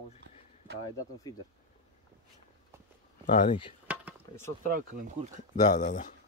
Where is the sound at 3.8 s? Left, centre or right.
Centre.